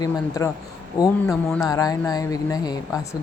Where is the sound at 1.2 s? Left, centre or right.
Centre.